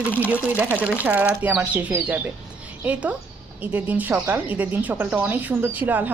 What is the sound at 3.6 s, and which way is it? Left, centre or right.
Speech, right.